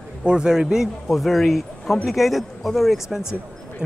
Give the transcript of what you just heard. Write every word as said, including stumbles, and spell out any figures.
Or very big, or very complicated, or very expensive.